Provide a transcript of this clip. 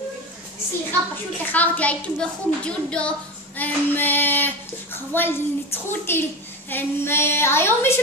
סליחה, פשוט איחרתי, הייתי בחוג ג'ודו, חבל, ניצחו אותי. היום יש.